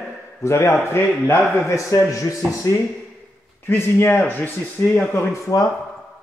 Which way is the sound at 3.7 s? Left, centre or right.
Left.